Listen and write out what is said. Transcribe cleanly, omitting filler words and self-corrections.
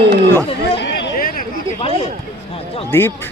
দীপ।